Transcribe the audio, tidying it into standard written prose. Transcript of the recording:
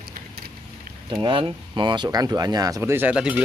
Dengan memasukkan doanya. Seperti saya tadi bilang.